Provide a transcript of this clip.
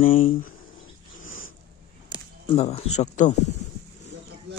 নেই। বাবা শক্ত।